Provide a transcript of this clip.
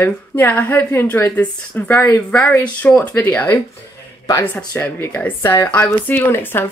Yeah, I hope you enjoyed this very, very short video, but I just had to share with you guys. So I will see you all next time.